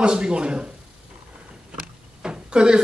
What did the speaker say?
Us should be going to hell. Because there's